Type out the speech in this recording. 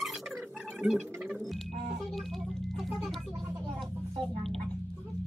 It's gonna be not Yeah, like 30 on the back.